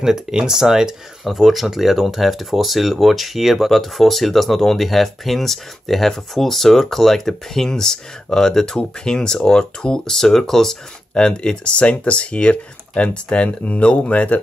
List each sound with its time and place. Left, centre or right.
0.0 s speech: centre
1.2 s speech: centre
3.7 s speech: centre; by 14.4 s left